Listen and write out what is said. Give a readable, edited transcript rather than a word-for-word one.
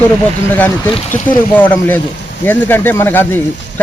చిత్తూరు పోతుంది కానీ చిత్తూరుకు పోవడం లేదు. ఎందుకంటే మనకు అది.